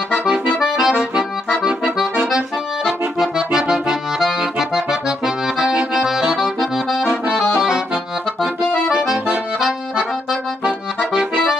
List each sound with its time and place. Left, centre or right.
0.1 s accordion: centre